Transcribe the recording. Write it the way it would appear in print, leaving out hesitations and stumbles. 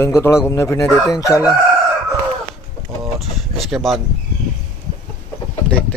इनको थोड़ा घूमने फिरने देते हैं इंशाल्लाह, और इसके बाद देखते हैं।